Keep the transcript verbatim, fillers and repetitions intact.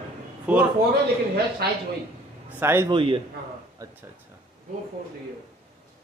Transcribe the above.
Four four है, लेकिन है साइज वही। साइज़ वही है। हाँ। अच्छा अच्छा। दो फोर दिए।